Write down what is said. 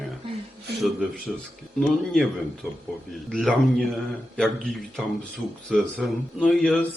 Przede wszystkim. No nie wiem, co powiedzieć. Dla mnie jakimś tam sukcesem no jest.